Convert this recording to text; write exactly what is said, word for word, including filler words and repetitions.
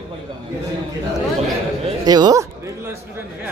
ए हो।